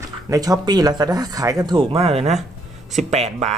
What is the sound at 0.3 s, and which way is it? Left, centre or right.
Speech, centre.